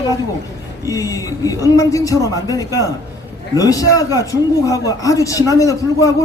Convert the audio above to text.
가지고 이 엉망진창으로 만드니까 러시아가 중국하고 아주 친함에도 불구하고.